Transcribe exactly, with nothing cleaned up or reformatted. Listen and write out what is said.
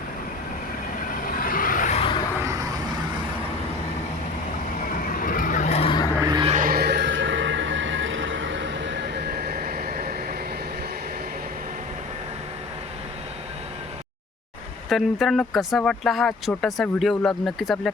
तर मित्रांनो, कसा वाटला हा छोटासा व्हिडिओ व्लॉग नक्कीच आपल्या.